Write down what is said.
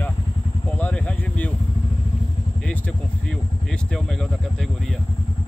Polaris Ranger 1000. Este eu confio, este é o melhor da categoria.